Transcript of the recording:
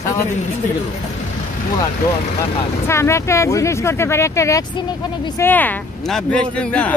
সারাদিন বৃষ্টি গেল, পুরা জল বাতাস। আচ্ছা, আমরা একটা জিনিস করতে পারি, একটা ভ্যাকসিন এখানে বিষয়ে। না, ভ্যাকসিন না।